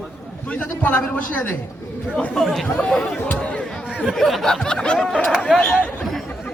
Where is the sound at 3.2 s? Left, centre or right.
Left.